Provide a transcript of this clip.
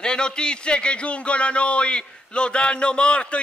Le notizie che giungono a noi lo danno morto.